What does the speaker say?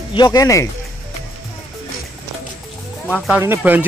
Yo kene. Mah kali ini banjir.